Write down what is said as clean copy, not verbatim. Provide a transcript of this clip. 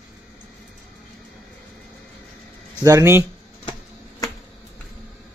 Sudharani.